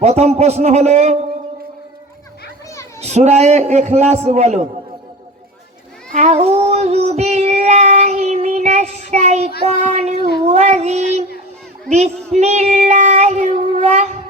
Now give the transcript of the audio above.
প্রথম প্রশ্ন হলো সূরায়ে ইখলাস বলো। আউযু বিল্লাহি মিনাশ শাইতানির রাজিম। বিসমিল্লাহির।